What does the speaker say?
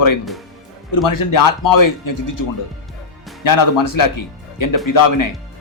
പറയുന്നത്, ഒരു മനുഷ്യന്റെ ആത്മാവെ ഞാൻ ചിന്തിച്ചുകൊണ്ട് ഞാനത് മനസ്സിലാക്കി എന്റെ പിതാവിനെ.